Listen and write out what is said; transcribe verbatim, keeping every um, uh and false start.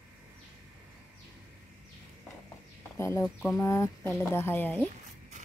පැල ඔක්කොම පැල දහයයි.